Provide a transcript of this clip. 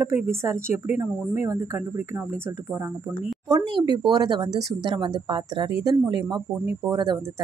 போய் விசாரிச்சு எப்படி நம்ம உண்மையை வந்து கண்டுபிடிக்கணும் அப்படின்னு சொல்லிட்டு போகிறாங்க பொன்னி. பொன்னி இப்படி போகிறத வந்து சுந்தரம் வந்து பார்த்துறாரு. இதன் மூலயமா பொன்னி போகிறத வந்து